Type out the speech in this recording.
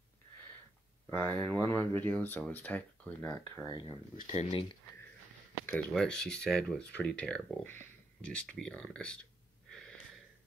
In one of my videos, I was technically not crying, I was pretending, because what she said was pretty terrible, just to be honest.